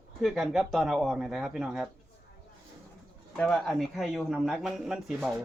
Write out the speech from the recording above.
คือกันกับตอนเอาออกนี่แหละครับพี่น้องครับ แต่ว่าอันนี้ไข่อยู่น้ำหนักมันสีเบา